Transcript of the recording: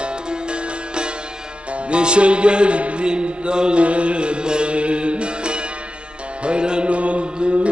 5 ay gezdim dağı bağı, hayran oldum.